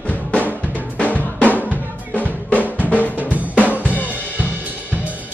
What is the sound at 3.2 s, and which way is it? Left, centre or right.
Drum, right.